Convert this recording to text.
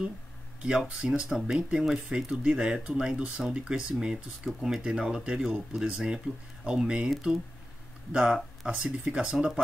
que auxinas também têm um efeito direto na indução de crescimentos que eu comentei na aula anterior. Por exemplo, aumento da acidificação da